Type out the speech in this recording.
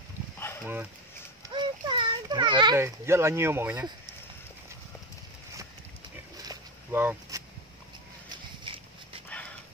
Mọi người. Muối ớt đây rất là nhiều mọi người nhé. Wow.